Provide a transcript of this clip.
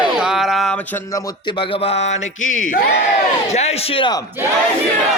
రామచంద్రమూర్తి భగవానికి జై శ్రీరామ్.